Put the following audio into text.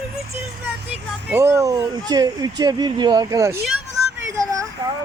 300 metre lan. Oo, 3'e 1 diyor arkadaş. Yiyor mu lan meydana?